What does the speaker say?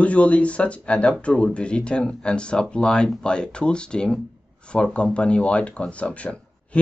Usually, such adapter will be written and supplied by a tools team for companywide consumption.